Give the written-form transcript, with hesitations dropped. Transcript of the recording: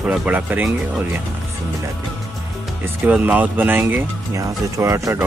थोड़ा बड़ा करेंगे और यहाँ से मिला देंगे। इसके बाद माउथ बनाएंगे, यहाँ से थोड़ा सा।